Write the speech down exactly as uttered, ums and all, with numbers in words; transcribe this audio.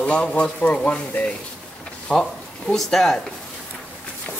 Love was for one day. Huh? Who's that?